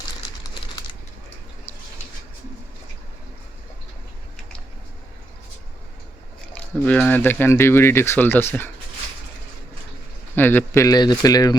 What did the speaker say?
দেখেন DVD disk চলতেছে, এই যে পেলে, এই যে পেলের।